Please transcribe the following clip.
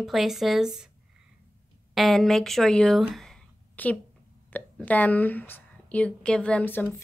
Places and make sure you keep them, you give them some.